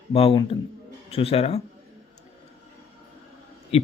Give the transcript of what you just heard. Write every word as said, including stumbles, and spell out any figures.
బాగుంటుంది. చూసారా? ఈ.